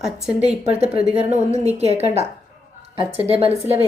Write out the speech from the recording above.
അച്ഛന്റെ ഇപ്പോഴത്തെ പ്രതികരണം ഒന്നും നീ കേൾക്കണ്ട. അച്ഛന്റെ മനസ്സിലെ